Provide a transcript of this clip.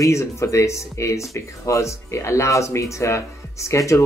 Reason for this is because it allows me to schedule